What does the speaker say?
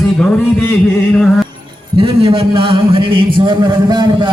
శ్రీ గౌరీదేవి నమః. హిరణ్యవర్ణాం హరిణీం సువర్ణ రజతామృత.